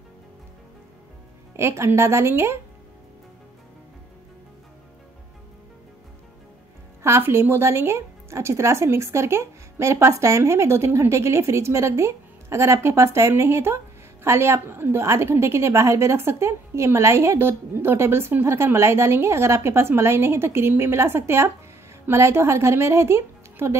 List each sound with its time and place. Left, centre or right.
1.6 s a woman's voice: right
7.0 s a woman's voice: right